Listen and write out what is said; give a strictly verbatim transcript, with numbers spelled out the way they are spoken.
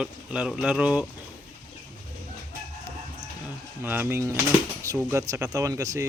Laro-laro. Ah, maraming ano, sugat sa katawan kasi.